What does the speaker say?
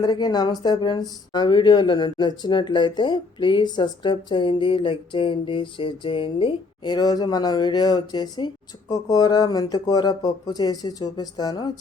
అందరికీ నమస్తే ఫ్రెండ్స్. నా వీడియోలో నచ్చినట్లయితే ప్లీజ్ సబ్స్క్రైబ్ చేయండి, లైక్ చేయండి, షేర్ చేయండి. ఈరోజు మన వీడియో వచ్చేసి చుక్కకూర మెంతికూర పప్పు చేసి చూపిస్తాను.